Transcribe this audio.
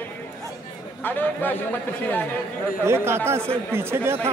अनेक अशी मंडळी आहेत. ये काका से पीछे गया था.